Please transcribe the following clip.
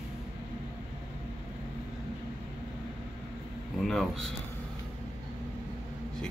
Who knows? She